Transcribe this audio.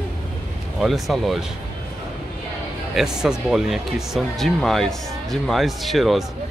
Olha essa loja. Essas bolinhas aqui são demais, demais cheirosas.